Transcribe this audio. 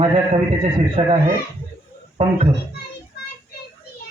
माझ्या कवितेचे शीर्षक आहे पंख.